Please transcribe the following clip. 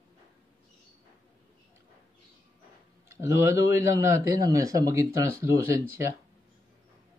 Halu-haluin lang natin hanggang sa maging translucent siya.